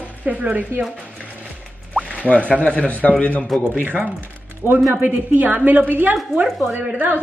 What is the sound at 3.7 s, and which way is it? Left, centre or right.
A woman's voice, right.